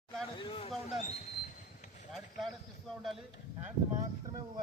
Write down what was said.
ఇట్లానే స్టిఫ్గా ఉండాలి, బాడీ ఇట్లానే స్టిఫ్గా ఉండాలి. హ్యాండ్స్ మాత్రమే.